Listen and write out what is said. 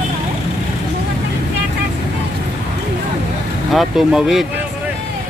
Ah, tumawid.